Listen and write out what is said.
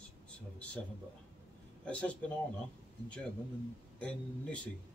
Serve at 7, but it says banana in German and in Nüsse.